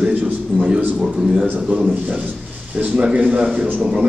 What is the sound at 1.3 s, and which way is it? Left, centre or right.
Speech, centre.